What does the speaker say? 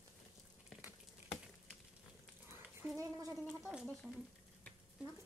Ну, наверное, може, один не готовий, де ще один? Нема.